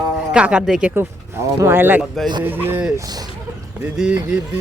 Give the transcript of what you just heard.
কাকার দেখে খুব মায়া লাগে। দিদি গিফট।